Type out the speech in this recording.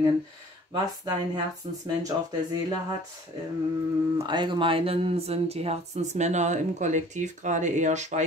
Was dein Herzensmensch auf der Seele hat. Im Allgemeinen sind die Herzensmänner im Kollektiv gerade eher schweigend.